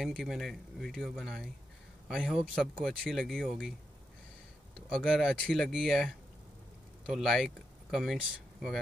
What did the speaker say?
की मैंने वीडियो बनाई, I hope सबको अच्छी लगी होगी। तो अगर अच्छी लगी है तो लाइक, कमेंट्स वगैरह।